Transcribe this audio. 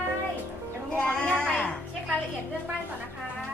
เดี๋ยวผมขออนุญาตไปเช็ครายละเอียดเรื่องบ้านก่อนนะคะ